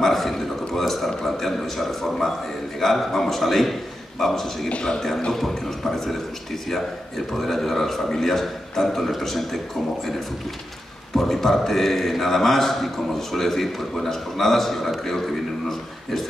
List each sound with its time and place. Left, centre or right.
0.0 s a sound: centre
2.8 s a man's voice: centre
4.6 s a man's voice: left
5.3 s a man's voice: centre
11.1 s a man's voice: centre